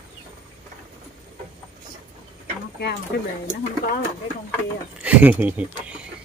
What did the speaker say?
Nó cao mà cái bề nó không có là cái con kia.